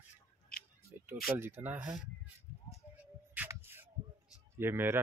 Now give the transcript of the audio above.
Total जितना है ये मेरा।